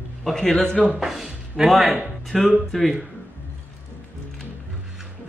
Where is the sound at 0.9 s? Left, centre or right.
Centre.